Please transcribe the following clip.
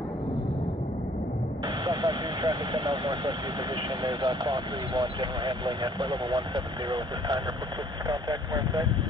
752, traffic 10 miles northwest of your position is Claw 31, general handling at flight level 170 at this time. Report switch contact, we're in sight.